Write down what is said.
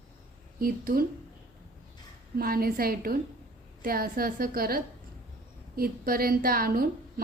इथून माने साईडून ते असं असं करत इथपर्यंत आणून.